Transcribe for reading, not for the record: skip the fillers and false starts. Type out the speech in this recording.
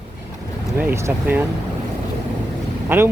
Okay, stop na yan. Anong